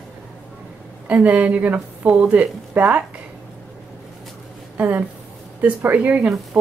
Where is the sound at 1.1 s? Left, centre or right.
Right.